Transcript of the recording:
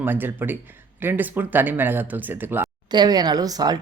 மஞ்சள் பொடி, 2 ஸ்பூன் தனி மிளகாத்தூள் சேர்த்துக்கலாம். தேவையான அளவு சால்ட்.